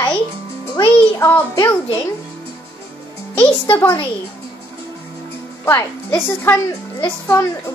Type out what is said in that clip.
Today we are building Easter Bunny. Right, this is from.